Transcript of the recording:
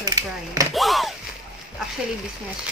Surprise. Actually, business.